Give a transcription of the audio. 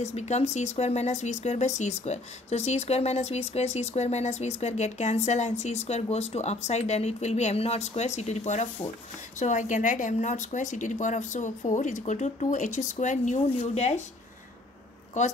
This becomes c square minus v square by c square. So c square minus v square, c square minus v square get cancelled and c square goes to upside, then it will be m naught square c to the power of 4. So I can write m naught square c to the power of 4 is equal to 2h square nu nu dash cos.